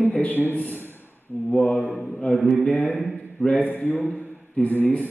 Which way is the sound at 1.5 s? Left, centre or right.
Left.